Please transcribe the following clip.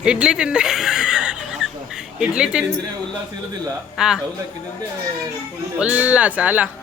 ಇಡ್ಲಿ ತಿಂದ್ರೆ, ಇಡ್ಲಿ ತಿಂದ್ರೆ ಉಲ್ಲಾಸ ಇರುದಿಲ್ಲ. ಅವಲಕ್ಕಿ ತಿಂದ್ರೆ ಉಲ್ಲಾಸ ಅಲ್ಲ.